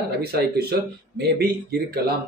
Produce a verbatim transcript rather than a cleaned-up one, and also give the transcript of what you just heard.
Ravi Sai Kishore maybe இருக்கலாம்.